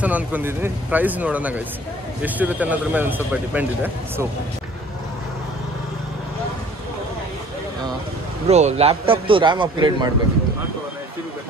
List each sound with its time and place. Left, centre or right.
0.0 s speech: centre
8.5 s a man's voice: right